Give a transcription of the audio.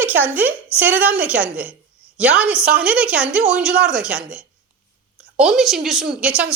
Kendi, seyreden de kendi. Yani sahne de kendi, oyuncular da kendi. Onun için Gülsüm geçen